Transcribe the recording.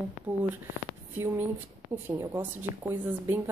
por filme, enfim, eu gosto de coisas bem